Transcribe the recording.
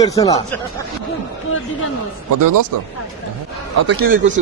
Ціна. По 90. По 90? Ага. А такі в яку ціну?